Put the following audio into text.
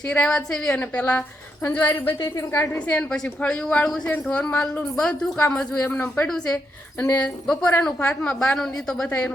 શિરાવા છે અને પેલા હંજવારી બધેથી કાઢવી છે અને પછી ફળિયું વાળવું છે ને ઢોર માલનું ને બધું કામ હજુ એમને પડ્યું છે. અને બપોરાનું ભાતમાં બાનું તો બધા એનું.